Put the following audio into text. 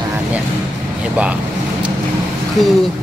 เนี่ยเห็นบอก คือ